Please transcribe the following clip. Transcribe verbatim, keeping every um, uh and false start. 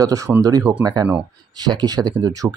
যত সুন্দরই হোক না কেন, সে একই সাথে কিন্তু ঝুঁকি।